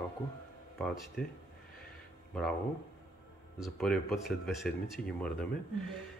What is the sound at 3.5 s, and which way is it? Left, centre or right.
Speech, centre.